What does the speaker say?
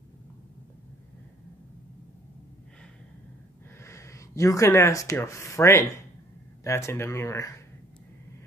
You can ask your friend that's in the mirror.